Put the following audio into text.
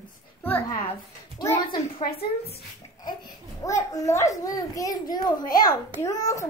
You have. Do you want some presents? What nice little kids do you have? Do you want some?